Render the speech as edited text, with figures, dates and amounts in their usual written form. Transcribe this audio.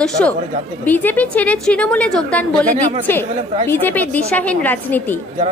সদস্য বিজেপি ছেড়ে তৃণমূলে যোগদান বলে দিচ্ছে বিজেপির দিশাহীন রাজনীতি।